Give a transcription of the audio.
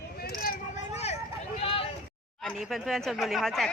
อันนี้เพื่อนๆชลบุรีเขาแจก